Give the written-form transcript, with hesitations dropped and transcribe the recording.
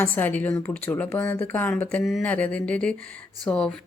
മസാലയിലൊന്ന് പിടിച്ചോളൂ. അപ്പോൾ അത് കാണുമ്പോൾ തന്നെ അറിയാം അതിന്റെ ഒരു സോഫ്റ്റ്.